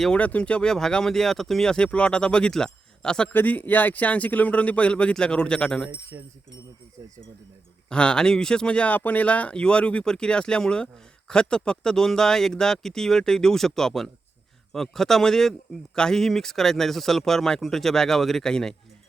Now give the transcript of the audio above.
एवढ्या तुमच्या या भागामध्ये आता तुम्ही असे प्लॉट आता बघितला, असा कधी या 180 किलोमीटरमध्ये बघितला का रोडच्या काठानं? 180 किलोमीटरच्या याच्यामध्ये नाही बघितलं. हां, आणि विशेष म्हणजे आपण याला URUB प्रक्रिया असल्यामुळं खत फक्त दोनदा एकदा किती वेळ ते देऊ शकतो आपण. खतामध्ये काहीही मिक्स करायचं नाही, जसं सल्फर, मायक्रोन्यूट्रनच्या बॅगा वगैरे काही नाही.